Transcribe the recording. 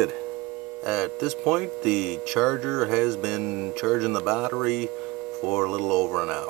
At this point, the charger has been charging the battery for a little over an hour.